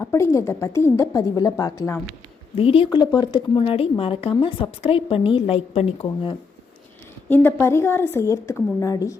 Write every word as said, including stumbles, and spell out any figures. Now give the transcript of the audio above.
அப்படிங்கிறத பற்றி இந்த பதிவில் பார்க்கலாம். வீடியோக்குள்ளே போகிறதுக்கு முன்னாடி மறக்காமல் சப்ஸ்கிரைப் பண்ணி லைக் பண்ணிக்கோங்க. இந்த பரிகாரம் செய்யறதுக்கு முன்னாடி.